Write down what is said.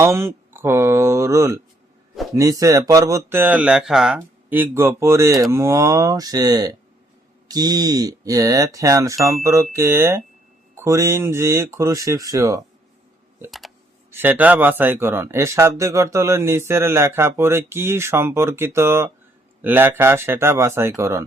খরুল। নিচে পর্বতে লেখা ইজ্ঞ পরে মুয়সে কি এ ধ্যান সম্পর্কে খুরিনজি খুরুশিপসিও সেটা বাছাই করুন। এর শাব্দিক অর্থ হলো নিচের লেখা পড়ে কি সম্পর্কিত লেখা সেটা বাছাই করুন।